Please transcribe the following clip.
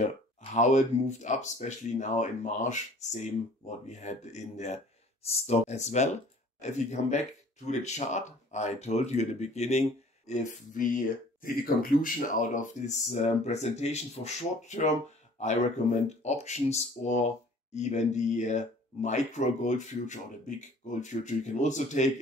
How it moved up, especially now in March, same what we had in the stock as well. If you come back to the chart, I told you at the beginning, if we take a conclusion out of this presentation for short term, I recommend options or even the micro gold future or the big gold future you can also take.